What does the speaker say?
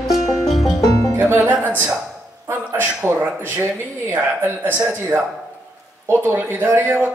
كما لا أنسى أن أشكر جميع الأساتذة أطر الإدارية.